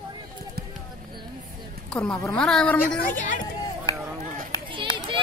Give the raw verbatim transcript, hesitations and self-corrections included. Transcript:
కుర్మాపురమా రాయవరం ఇది?